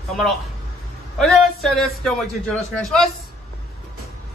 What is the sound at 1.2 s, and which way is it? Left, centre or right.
A man's voice, centre.